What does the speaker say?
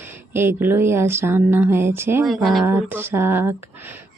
এগুলোই আজ রান্না হয়েছে, ভাত, শাক।